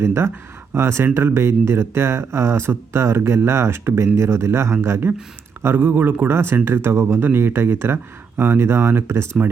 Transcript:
Central ಬೆಂದಿರುತ್ತೆ, ಸುತ್ತ ಅರ್ಗೆಲ್ಲ ಅಷ್ಟು ಬೆಂದಿರೋದಿಲ್ಲ. ಹಾಗಾಗಿ ಅರ್ಗುಗಳು ಕೂಡ ಸೆಂಟ್ರಿಗೆ ತೊಗೊಬಂದು ನೀಟಾಗಿ ಈ ಥರ ನಿಧಾನಕ್ಕೆ ಪ್ರೆಸ್ ಮಾಡಿ.